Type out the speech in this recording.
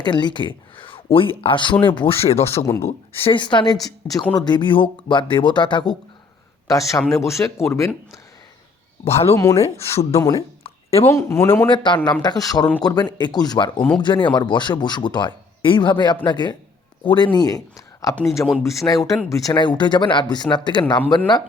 লিখে ওই আসনে বসে দর্শক বন্ধু, সেই স্থানে যে কোনো দেবী হোক বা দেবতা থাকুক, তার সামনে বসে করবেন ভালো মনে, শুদ্ধ মনে, এবং মনে মনে তার নামটাকে স্মরণ করবেন 21 বার, অমুক জানি আমার বশে বশীভূত হয়। এইভাবে আপনাকে করে নিয়ে আপনি যেমন বিছানায় ওঠেন, বিছানায় উঠে যাবেন, আর বিছানার থেকে নামবেন না।